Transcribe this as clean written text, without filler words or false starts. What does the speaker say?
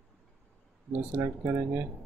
Blur select करेंगे।